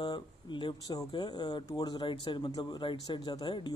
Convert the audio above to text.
Left से होके towards right side, मतलब राइट साइड जाता है।